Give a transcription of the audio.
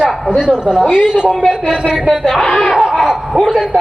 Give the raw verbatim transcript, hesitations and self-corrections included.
ಅದೇ ದೊಡ್ಡದಲ್ಲ. ಐದು ಗೊಂಬೆ ಅಂತ ಹೆಸರಿಟ್ಟಂತೆ. ಹುಡುಗಂತ.